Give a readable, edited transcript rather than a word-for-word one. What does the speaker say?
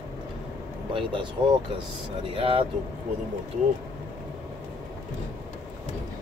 Bairro das Rocas, Areado, Rua do Motor.